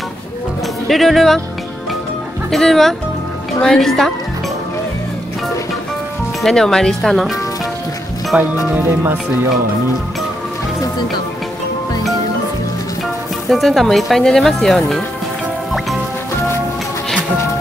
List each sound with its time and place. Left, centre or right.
0.8 s speech: centre
2.5 s speech: centre
6.4 s speech: centre
8.3 s speech: centre
13.5 s speech: centre